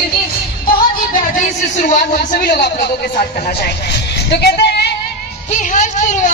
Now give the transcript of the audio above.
बहुत ही बेहतरीन सी शुरुआत हम सभी लोग आप लोगों के साथ करना चाहेंगे। तो कहते हैं कि हर शुरुआत।